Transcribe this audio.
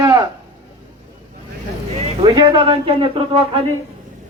विजयदादांच्या नेतृत्वाखाली.